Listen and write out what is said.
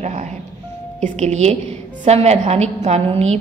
रहा है। इसके लिए संवैधानिक कानूनी